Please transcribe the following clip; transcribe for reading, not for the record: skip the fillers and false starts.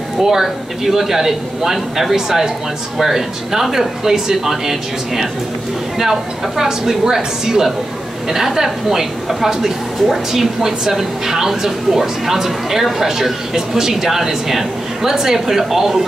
Or if you look at it, every side is 1 square inch. Now I'm going to place it on Andrew's hand. Now, approximately we're at sea level. And at that point, approximately 14.7 pounds of force, pounds of air pressure, is pushing down on his hand. Let's say I put it all over